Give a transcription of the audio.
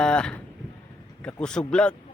Kakusog Vlog.